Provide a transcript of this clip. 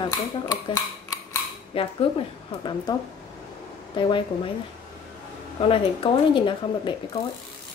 Cước rất ok. Gạt cước này, hoạt động tốt. Tay quay của máy này. Con này thì cối nó nhìn là không được đẹp cái cối.